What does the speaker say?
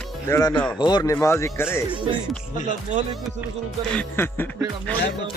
جیڑھا نا ہور نمازی کرے۔ مطلب مولوی کوئی سرخرو کرے، جیڑھا مولوی۔